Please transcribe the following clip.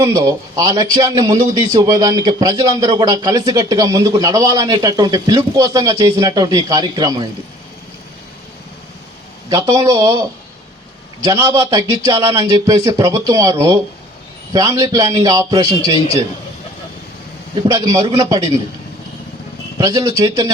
ఉందో ఆ లక్ష్యాన్ని ముందుకు తీసుకుపోయేదానికి ప్రజలందరూ కూడా కలిసికట్టుగా ముందుకు నడవాలనేటటువంటి పిలుపు కోసంగా చేసినటువంటి ఈ కార్యక్రమం ఇది. గతంలో జనాభా తగ్గించాలని చెప్పేసి ప్రభుత్వం వారు family planning operation చేయించేది. ఇప్పుడు అది మరుగున పడింది. ప్రజలు చైతన్యం.